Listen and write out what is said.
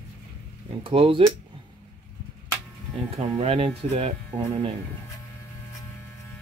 And close it and come right into that on an angle.